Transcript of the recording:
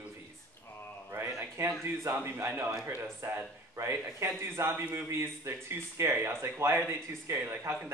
Movies, right? I can't do zombie, I know, I heard a sad, right? I can't do zombie movies, they're too scary. I was like, why are they too scary? Like, how can